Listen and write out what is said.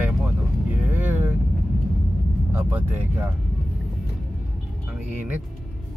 Lemon, no? Yeah. Aba, teka. Ang init.